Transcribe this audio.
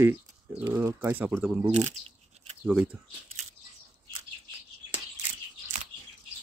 काय सापडतं पण बघू. हे बघा इथं.